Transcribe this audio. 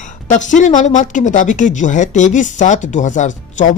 तफसीली मालूमात के मुताबिक जो है 23/7/2024।